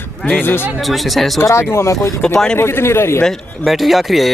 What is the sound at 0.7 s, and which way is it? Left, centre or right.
Speech, centre.